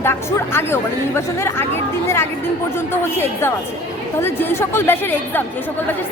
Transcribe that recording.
ডাকসুর আগেও, মানে নির্বাচনের আগের দিনের আগের দিন পর্যন্ত হচ্ছে এক্সাম আছে। তাহলে যেই সকল ব্যাচের এক্সাম, যে সকল ব্যাচের